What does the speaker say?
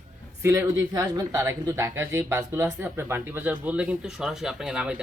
সিলেট ওদিক থেকে আসবেন তারা কিন্তু ঢাকার যে বাসগুলো আছে আপনার বান্টি বাজার বললে কিন্তু সরাসরি আপনাকে নামাইতে।